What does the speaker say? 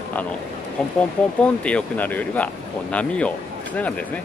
ポンポンポンポンって良くなるよりは、こう波を打ちながらですね。